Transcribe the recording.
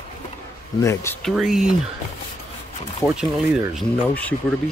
Next three. Unfortunately, there's no super to be